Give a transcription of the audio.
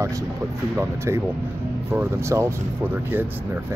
Actually put food on the table for themselves and for their kids and their families.